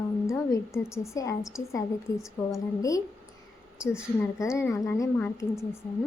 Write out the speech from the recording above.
ఉందో విడ్త్ వచ్చేసి యాస్టీస్ అదే తీసుకోవాలండి. చూస్తున్నారు కదా, నేను అలానే మార్కింగ్ చేశాను.